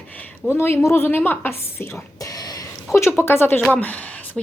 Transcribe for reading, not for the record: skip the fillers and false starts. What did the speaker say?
Воно і морозу нема, а сиро. Хочу показати ж вам свої.